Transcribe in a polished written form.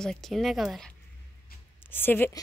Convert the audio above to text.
Aqui, né, galera? Você vê.